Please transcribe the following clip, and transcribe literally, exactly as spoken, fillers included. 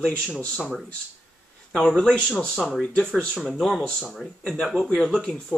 Relational summaries. Now, a relational summary differs from a normal summary in that what we are looking for